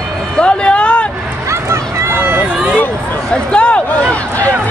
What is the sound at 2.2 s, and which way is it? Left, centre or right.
Run, right.